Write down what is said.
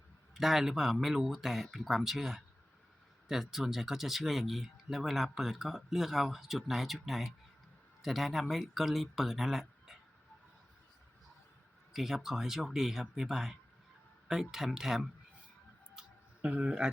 ได้หรือเปล่าไม่รู้แต่เป็นความเชื่อ แต่ส่วนใหญ่ก็จะเชื่ออย่างนี้ แล้วเวลาเปิดก็เลือกเอาจุดไหนจุดไหน แต่แนะนำไม่ก็รีบเปิดนั่นแหละ โอเคครับ ขอให้โชคดีครับ บ๊ายบาย เอ้ย แถมอาจ